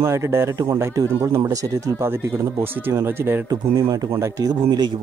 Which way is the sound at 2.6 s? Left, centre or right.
Right.